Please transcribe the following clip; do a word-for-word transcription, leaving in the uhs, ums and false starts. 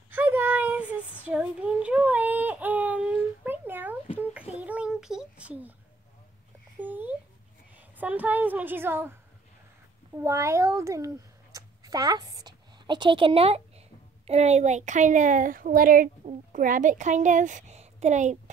Hi guys, it's Jellybean Joy, and right now I'm cradling Peachy. See? Sometimes when she's all wild and fast, I take a nut and I like kind of let her grab it, kind of. Then I